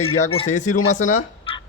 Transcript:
ইয়া করছে, AC room আছে না?